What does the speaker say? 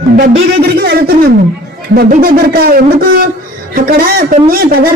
బడ్డీ దగ్గరికి వెళుతున్నాము. బడ్డీ దగ్గర ఎందుకు? అక్కడ కొన్ని పదార్థాలు.